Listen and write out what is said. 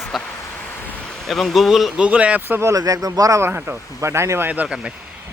এবং গুগল অ্যাপসও বলে যে একদম বরাবর হাঁটো, বা ডাইনে বাঁয়ে দরকার নেই।